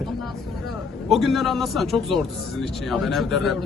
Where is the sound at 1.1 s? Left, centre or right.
Centre.